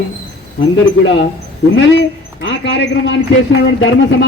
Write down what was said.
అందరికి కూడా ఉన్నది. ఆ కార్యక్రమాన్ని చేస్తున్నటువంటి ధర్మ.